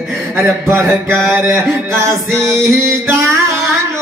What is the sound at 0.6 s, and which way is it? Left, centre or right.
Music, right.